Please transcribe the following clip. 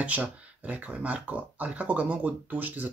Rekao je Marko, ali kako ga mogu tužiti za